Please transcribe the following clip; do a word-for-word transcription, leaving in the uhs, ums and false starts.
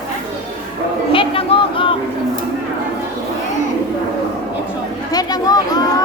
เห็ดระโงกออก เห็ดระโงกออก